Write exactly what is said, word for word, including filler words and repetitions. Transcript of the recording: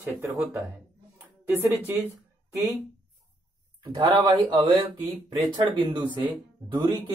क्षेत्र होता है। तीसरी चीज कि धारावाही अवयव की प्रेक्षण बिंदु से दूरी के।